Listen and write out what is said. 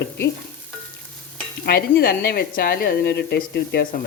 അരിഞ്ഞ് തന്നെ വെച്ചാൽ അതിനൊരു ടേസ്റ്റ് വ്യത്യാസം.